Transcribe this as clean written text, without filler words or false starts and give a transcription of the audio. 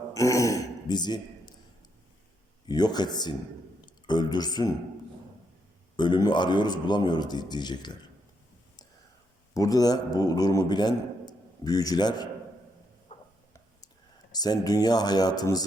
Bizi yok etsin, öldürsün, ölümü arıyoruz bulamıyoruz diyecekler. Burada da bu durumu bilen büyücüler, sen dünya hayatımızı